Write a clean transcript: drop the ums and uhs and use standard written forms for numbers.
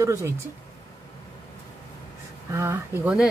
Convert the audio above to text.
떨어져 있지? 아, 이거는.